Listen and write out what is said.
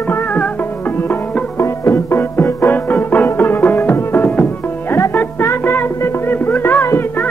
یاره د ستا د تکلیفونه.